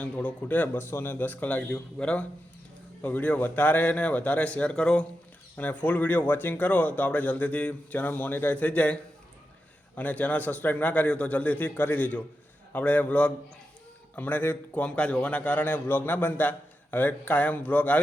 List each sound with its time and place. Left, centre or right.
0.0 s speech: left
0.8 s a man's voice: left; by 5.0 s centre
5.5 s speech: left
14.7 s speech: centre